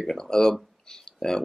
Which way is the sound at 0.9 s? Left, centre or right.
Centre.